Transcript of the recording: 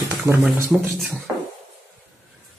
Так нормально смотрится.